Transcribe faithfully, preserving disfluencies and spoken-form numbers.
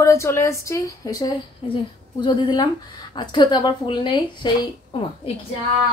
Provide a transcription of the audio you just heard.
করে চলে এসেছি, এসে এই যে পুজো দিয়ে দিলাম। আজকে তো আবার ফুল নেই, সেই ওমা এই যা।